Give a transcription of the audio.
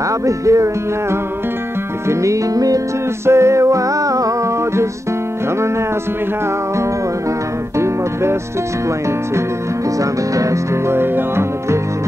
I'll be here and now. If you need me to say wow, just come and ask me how, and I'll do my best to explain it to you, 'cause I'm a castaway on a drifting.